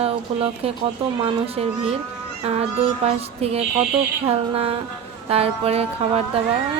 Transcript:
উপলক্ষে কত মানুষের ভিড়, আর দুই পাশ থেকে কত খেলনা, তারপরে খাবার দাবার।